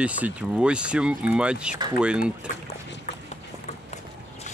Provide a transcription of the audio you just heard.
10-8, матч-пойнт.